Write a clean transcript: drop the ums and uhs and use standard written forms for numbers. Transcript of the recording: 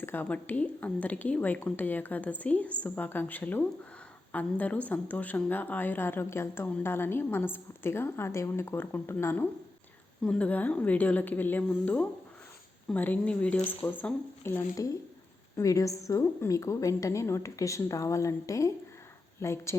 కాబట్టి అందరికీ వైకుంఠ ఏకాదశి శుభాకాంక్షలు. అందరూ సంతోషంగా ఆయురారోగ్యాలతో ఉండాలని మనస్ఫూర్తిగా ఆ దేవుణ్ణి కోరుకుంటున్నాను. ముందుగా వీడియోలోకి వెళ్ళే ముందు మరిన్ని వీడియోస్ కోసం ఇలాంటి వీడియోస్ మీకు వెంటనే నోటిఫికేషన్ రావాలంటే లైక్ చేయండి.